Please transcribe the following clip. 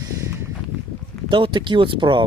Та от такі от справи.